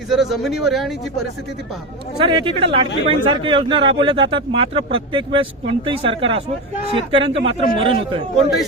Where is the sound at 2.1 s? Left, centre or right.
Centre.